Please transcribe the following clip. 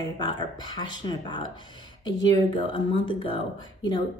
About or passionate about a year ago, a month ago, you know,